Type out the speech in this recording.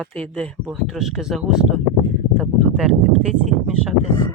Йде, бо трошки загусто, та буду терти птиці, мішати.